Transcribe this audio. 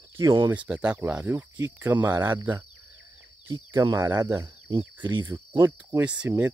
Que homem espetacular, viu? Que camarada incrível. Quanto conhecimento.